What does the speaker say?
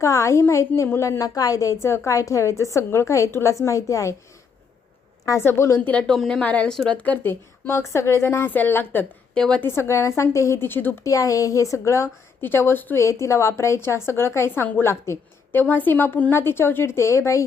काही माहीत नाही मुलांना काय द्यायचं काय ठेवायचं, सगळं काही तुलाच माहिती आहे, असं बोलून तिला टोमणे मारायला सुरुवात करते. मग सगळेजण हसायला लागतात. तेव्हा ती सगळ्यांना सांगते, ही तिची दुपटी आहे, हे सगळं तिच्या वस्तू आहे, तिला वापरायच्या, सगळं काही सांगू लागते. तेव्हा सीमा पुन्हा तिच्यावर चिडते, ए बाई.